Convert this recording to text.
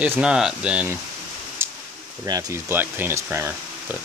If not, then we're gonna have to use black paint as primer. But